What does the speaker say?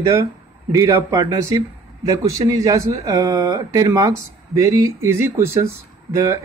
The deed of partnership. The question is asked 10 marks, very easy questions. The